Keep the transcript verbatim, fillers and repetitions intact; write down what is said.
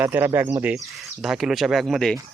तेरा बॅगमध्ये, दहा किलोच्या बॅगमध्ये.